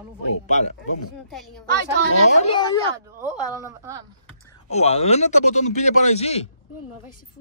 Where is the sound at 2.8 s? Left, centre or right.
Centre.